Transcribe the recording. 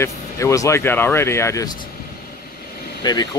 If it was like that already, I just maybe